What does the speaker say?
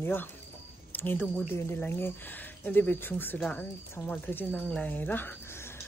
ཡོ། ངས་འདུག་ངུ་དེ་ཡོད་འདི་ལ་ངས་ཨེ་འདི་བའི་བྱུང་སུ་ར། ཨ་ནི་ཚང་མ་ཐུགས་རྗེ་གནང་ལ་ཡིན་ར།